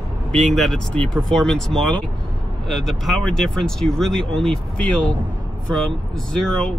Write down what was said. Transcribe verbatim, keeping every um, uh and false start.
Being that it's the performance model, uh, the power difference you really only feel from zero.